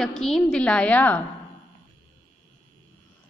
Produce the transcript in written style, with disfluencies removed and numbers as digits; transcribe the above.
यकीन दिलाया।